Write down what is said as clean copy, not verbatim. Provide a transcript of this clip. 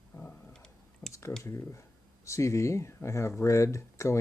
Let's go to CV. I have red going.